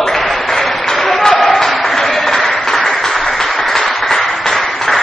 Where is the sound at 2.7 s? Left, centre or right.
Centre.